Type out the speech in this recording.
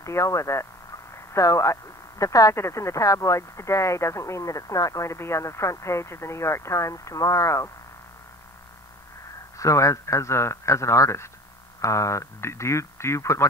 Deal with it. So the fact that it's in the tabloids today doesn't mean that it's not going to be on the front page of the New York Times tomorrow. So as an artist, do you put much